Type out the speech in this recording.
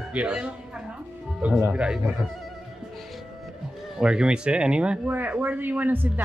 Quieras. Hola. Mira, ahí. Where can we sit anywhere? Where do you want to sit down?